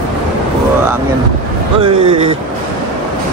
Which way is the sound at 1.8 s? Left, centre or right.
Centre.